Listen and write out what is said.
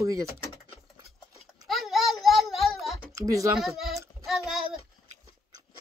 Увидят. Без лампы.